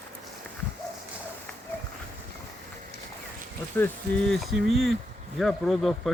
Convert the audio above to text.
Оце з цієї сім'ї я продав.